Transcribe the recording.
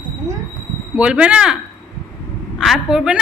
বলবে না? আর পড়বে না?